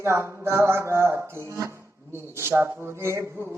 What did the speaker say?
আন্দারাতে নিশাপুরে।